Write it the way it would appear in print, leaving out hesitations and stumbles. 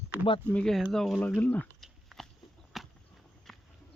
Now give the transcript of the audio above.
बातमी घ्यायला जावं लागेल ना.